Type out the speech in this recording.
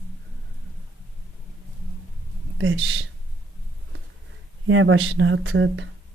5. Yine başına atıp.